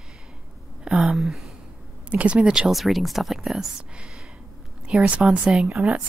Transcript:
It gives me the chills reading stuff like this. He responds saying, I'm not